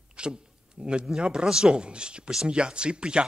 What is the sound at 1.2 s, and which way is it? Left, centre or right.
Speech, centre.